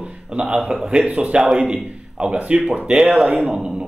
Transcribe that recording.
Na rede social aí de Algacir Portela, aí no